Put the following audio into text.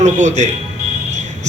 लोक होते.